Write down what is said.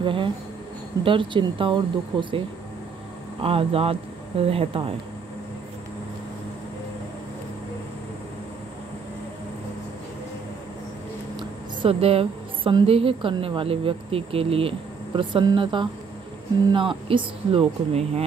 वह डर, चिंता और दुखों से आज़ाद रहता है। सदैव संदेह करने वाले व्यक्ति के लिए प्रसन्नता न इस लोक में है।